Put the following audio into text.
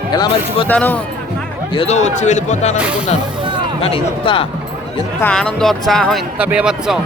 ఎలా మర్చిపోతాను? ఏదో వచ్చి వెళ్ళిపోతాను అనుకున్నాను, కానీ ఇంత ఆనందోత్సాహం, ఇంత బీభత్సం.